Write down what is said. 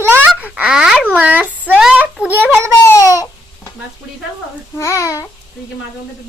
আর মাছ পুড়িয়ে ফেলবে। মাছ পুড়িয়ে ফেলবো? হ্যাঁ। তুই কি মাঝে মধ্যে একটু।